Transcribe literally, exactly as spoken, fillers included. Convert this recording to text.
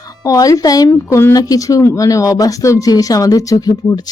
All time কোনো না কিছু মানে অবাস্তব জিনিস আমাদের চোখে পড়ছে।